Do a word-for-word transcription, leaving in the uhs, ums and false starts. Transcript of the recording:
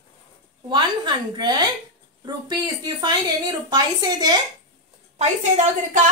One hundred rupees. Do you find any paise there? Paise ஏதாவது இருக்கா?